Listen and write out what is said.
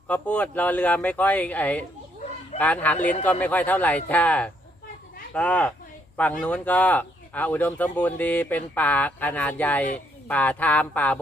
ก็พูดรอเรือไม่ค่อยไอ การหันลิ้นก็ไม่ค่อยเท่าไหร่จ้า ก็ฝั่งนู้นก็อุดมสมบูรณ์ดีเป็นป่าขนาดใหญ่ป่าทามป่า